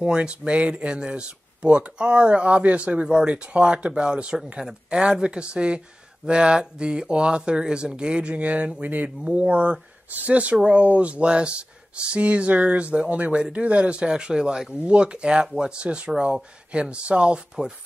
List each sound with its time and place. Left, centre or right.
0.0 s speech: centre